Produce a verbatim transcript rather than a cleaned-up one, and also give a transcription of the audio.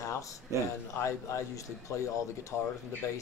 House, Yeah. and I, I usually play all the guitars and the bass.